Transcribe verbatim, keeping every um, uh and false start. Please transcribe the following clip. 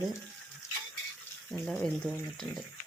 നല്ല വെന്ത് വന്നിട്ടുണ്ട്.